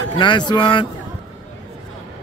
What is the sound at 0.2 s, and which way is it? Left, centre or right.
Speech, centre.